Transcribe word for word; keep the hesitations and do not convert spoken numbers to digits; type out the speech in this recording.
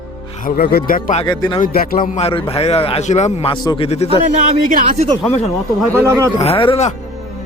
হালকা করে দেখ, আগের দিন আমি দেখলাম আর ওই ভাইরা আসলাম মাছ চৌকি দিতে। আরে না, আমি এখানে আছি তো, সমস্যা নেই, অত ভয় পেলে হবে না তো। হ্যাঁ রে না।